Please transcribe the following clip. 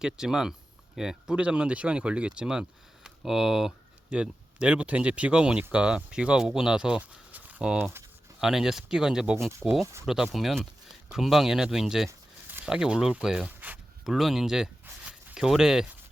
겠지만, 예, 뿌리 잡는데 시간이 걸리겠지만, 이제 내일부터 이제 비가 오니까 비가 오고 나서 안에 이제 습기가 이제 머금고 그러다 보면 금방 얘네도 이제 싹이 올라올 거예요. 물론 이제 겨울에